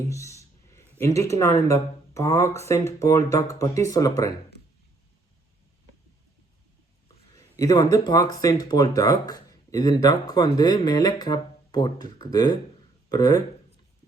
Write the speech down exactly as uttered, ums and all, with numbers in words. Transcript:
இன்றைக்கு நான் இந்த பார்க் சென்ட் போல் டக் பற்றி சொல்ல போகிறேன். இது வந்து பார்க் சென்ட் போல் டக். இது டக் வந்து மேலே கேப் போட்டிருக்குது. அப்புறம்.